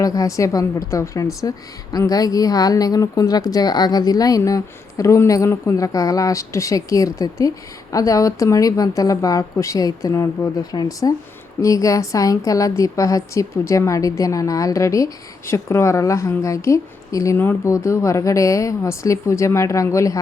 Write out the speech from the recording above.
ಒಳಗೆ ಹಾಸೆ ಬಂದ್ಬಿಡ್ತಾವೆ ಫ್ರೆಂಡ್ಸ್. ಹಂಗಾಗಿ ಹಾಲ್ನಾಗೂ ಕುಂದ್ರಕ್ಕೆ ಆಗೋದಿಲ್ಲ, ಇನ್ನು ರೂಮ್ನಾಗೂ ಕುಂದ್ರಕ್ಕಾಗಲ್ಲ, ಅಷ್ಟು ಸೆಕೆ ಇರ್ತೈತಿ. ಅದು ಅವತ್ತು ಮಳೆ ಬಂತಲ್ಲ, ಭಾಳ ಖುಷಿ ಆಯ್ತು ನೋಡ್ಬೋದು ಫ್ರೆಂಡ್ಸ್. ಈಗ ಸಾಯಂಕಾಲ ದೀಪ ಹಚ್ಚಿ ಪೂಜೆ ಮಾಡಿದ್ದೆ ನಾನು ಆಲ್ರೆಡಿ, ಶುಕ್ರವಾರ ಎಲ್ಲ. ಹಾಗಾಗಿ ಇಲ್ಲಿ ನೋಡ್ಬೋದು ಹೊರಗಡೆ ಹೊಸ್ಲಿ ಪೂಜೆ ಮಾಡಿ ರಂಗೋಲಿ.